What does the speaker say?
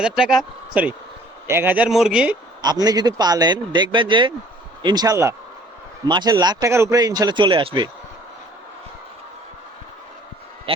টাকা, সরি 1000 মুরগি আপনি যদি পালেন, দেখবেন যে ইনশাল্লাহ মাসে লাখ টাকার উপরে ইনশাল্লাহ চলে আসবে।